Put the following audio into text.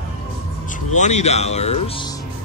$20.